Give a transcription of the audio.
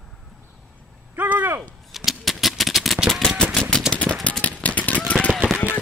Go, go, go!